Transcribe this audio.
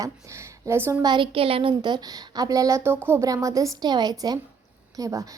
लसूण बारीक केल्यानंतर आपल्याला तो खोबऱ्यामध्येच ठेवायचा आहे. हे बघा.